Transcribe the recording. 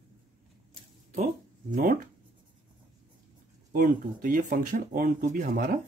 तो not on to, तो ये function on to भी हमारा।